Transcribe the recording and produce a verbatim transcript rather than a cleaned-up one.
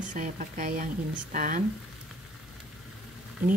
Saya pakai yang instan. Ini.